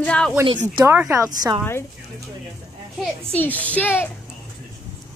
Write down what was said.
Out when it's dark outside. Can't see shit.